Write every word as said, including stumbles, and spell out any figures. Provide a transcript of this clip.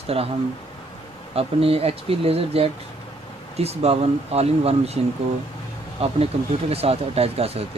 इस तरह हम अपनी H P laser jet तीस बावन all in one machine को अपने कंप्यूटर के साथ अटैच कर सकते हैं।